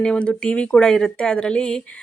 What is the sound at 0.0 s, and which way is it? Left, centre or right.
A woman's voice, centre.